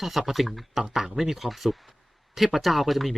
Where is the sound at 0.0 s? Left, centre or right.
Centre.